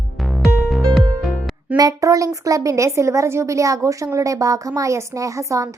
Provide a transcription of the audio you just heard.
Metro links ക്ലബിന്റെ silver jubilee ആഘോഷങ്ങളുടെ ഭാഗമായ സ്നേഹസാന്ദ്ര.